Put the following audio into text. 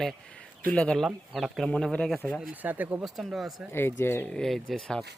তুলে ধরলাম, হঠাৎ করে মনে পড়ে গেছে গা। সাথে কবরস্থানটাও আছে। এই যে সাপ।